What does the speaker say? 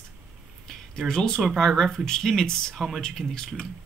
There is also a paragraph which limits how much you can exclude.